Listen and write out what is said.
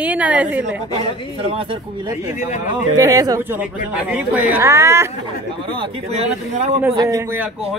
Decirle. Se lo van a hacer cubiletes. ¿Qué es eso? Aquí fue. Ah. Camarón, aquí fue a tener agua, no sé. Aquí fue al cojo.